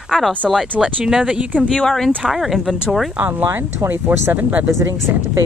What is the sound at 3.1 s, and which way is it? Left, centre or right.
Speech, right.